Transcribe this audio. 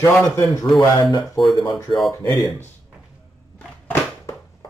Jonathan Drouin for the Montreal Canadiens.